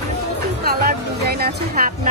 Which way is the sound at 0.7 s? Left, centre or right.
Right.